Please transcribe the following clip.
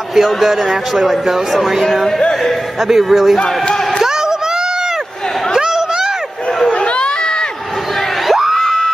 Feel good and actually like go somewhere, you know? That'd be really hard. Go, Lamar! Go, Lamar! Come on!